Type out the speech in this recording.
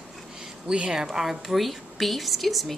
We have our beef,